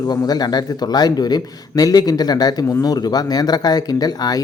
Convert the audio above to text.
രൂപ മുതൽ 2900 രൂപ വരെയും, നെല്ല് കിൻഡൽ 2300 രൂപ, നേന്ത്രക്കായ കിൻഡൽ.